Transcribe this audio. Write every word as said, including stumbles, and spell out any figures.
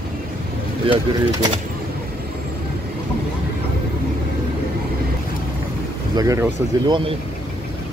Я перейду. Загорелся зеленый.